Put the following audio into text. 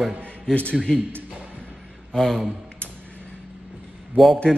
Is to heat. Walked into